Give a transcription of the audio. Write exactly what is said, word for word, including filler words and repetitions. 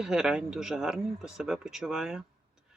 Герань дуже гарненько себе почуває.